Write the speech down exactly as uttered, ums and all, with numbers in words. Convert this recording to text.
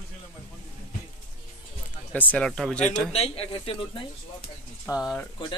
এটা সেলারটা হবে যেটা, আর।